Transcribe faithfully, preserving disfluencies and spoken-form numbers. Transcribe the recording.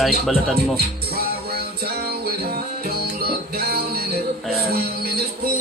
Kahit balatan mo. Ayan.